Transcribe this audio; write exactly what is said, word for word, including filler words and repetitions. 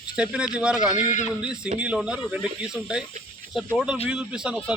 Stepney అయితే వరకు unused ఉంది. సింగిల్ ఓనర్, రెండు కీస్ ఉంటాయి. So total view చూపిస్తాను ఒకసారి.